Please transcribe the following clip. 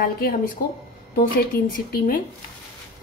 डाल के हम इसको 2 से 3 सीटी में।